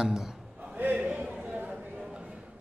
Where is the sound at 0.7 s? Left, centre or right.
Right.